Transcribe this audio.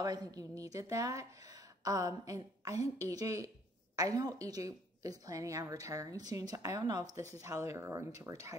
I think you needed that. And I think AJ, I know AJ is planning on retiring soon, so I don't know if this is how they're going to retire.